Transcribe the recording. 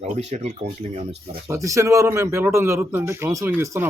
Rowdy షీటర్ల counselling ఏమైనా ఇస్తున్నారా? ప్రతి శనివారం మేము పిలవడం జరుగుతుందండి, కౌన్సిలింగ్ ఇస్తున్నాం.